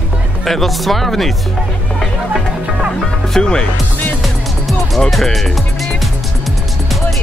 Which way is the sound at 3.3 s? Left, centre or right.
Centre.